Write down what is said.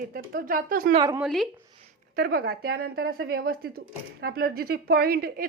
तर तो जातोच नॉर्मली. तर बघा, त्यानंतर असं व्यवस्थित आपलं जिथे पॉईंट.